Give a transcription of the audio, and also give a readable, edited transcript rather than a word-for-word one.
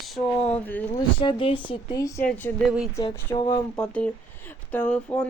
Що лише 10 тисяч, дивіться, якщо вам потрібен телефон.